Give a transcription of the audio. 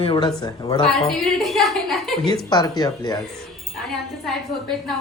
एवढाच आहे वडापाव. पार्टी बिर्टी काय नाही. हीच पार्टी आपली आज. आणि आमचे साहेब झोपेत ना.